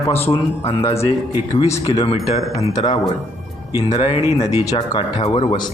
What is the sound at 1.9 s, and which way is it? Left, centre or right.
Speech, left.